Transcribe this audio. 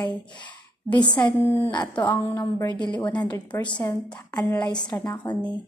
Kay bisan ato ang number dili 100%, analyze ra nako ni.